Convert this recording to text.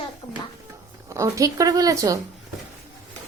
ও, ঠিক করে ফেলেছো?